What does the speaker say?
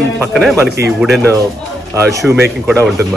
పక్కనే మనకి wooden shoe making కూడా ఉంటుంది.